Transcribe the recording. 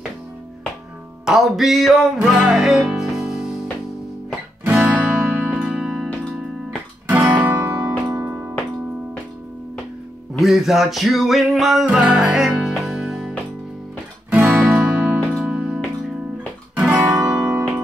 I'll be alright. Without you in my life.